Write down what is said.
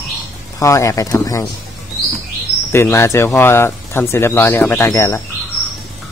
พ่อแอบไปทำให้ ตื่นมาเจอพ่อแล้วทำเสร็จเรียบร้อยเลยเอาไปตากแดดแล้ว